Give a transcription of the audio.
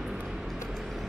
(no speech)